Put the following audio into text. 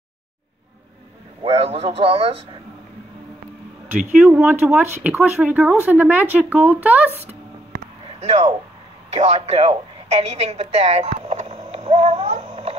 Well, little Thomas? Do you want to watch Equestria Girls and the Magical Dust? No. God, no. Anything but that.